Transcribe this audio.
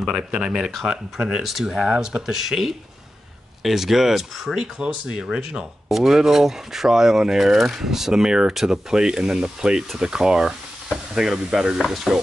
But then I made a cut and printed it as two halves, but the shape is good. It's pretty close to the original. A little trial and error. So the mirror to the plate and then the plate to the car. I think it'll be better to just go